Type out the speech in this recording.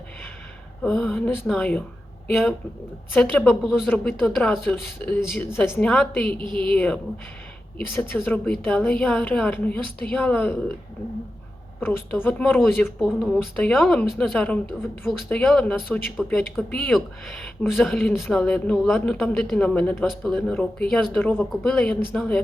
Не знаю. Це треба було зробити одразу, зазняти і все це зробити. Але я реально стояла просто в отморозі в повному стояла. Ми з Назаром вдвох стояли, в нас очі по 5 копійок. Ми взагалі не знали, ну ладно, там дитина в мене 2,5 роки. Я здорова кобила, я не знала, як.